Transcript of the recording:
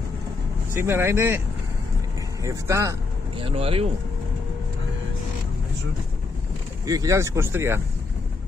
Σήμερα είναι 7 Ιανουαρίου 2023.